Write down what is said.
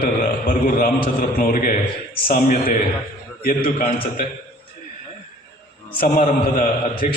ಬರಗೂರು ರಾಮಚಂದ್ರಪ್ಪನವರಿಗೆ ಸಾಮ್ಯತೆ ಎದ್ದು ಕಾಣಿಸುತ್ತೆ. ಸಮಾರಂಭದ ಅಧ್ಯಕ್ಷ.